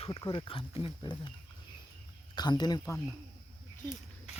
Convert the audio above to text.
Shoot করে খান তিনেক পেড়ে দেন, খান তিনেক পান না। কি?